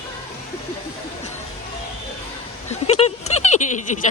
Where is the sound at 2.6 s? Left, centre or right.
Left.